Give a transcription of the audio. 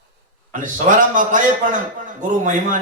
અને સવારામ બાપાએ પણ ગુરુ મહિમા.